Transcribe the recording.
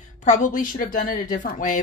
Probably should have done it a different way,